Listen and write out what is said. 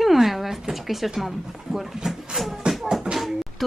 Моя ласточка, сейчас маму покормит.